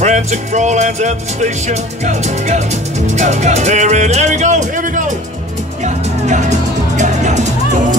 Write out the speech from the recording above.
Frantic Fraulein's at the station. Go, go, go, go. There we go, here we go. Yeah, yeah, yeah, yeah.